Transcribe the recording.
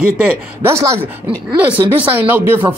Get that. That's like, listen, this ain't no different.